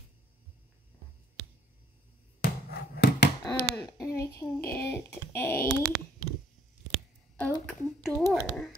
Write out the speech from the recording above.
And we can get a oak door.